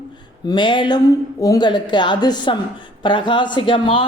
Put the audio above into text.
மேலும் உங்களுக்கு அதிர்ஷ்டம் பிரகாசிகமாக.